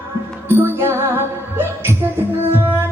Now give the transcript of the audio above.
ก็อยากจะทาน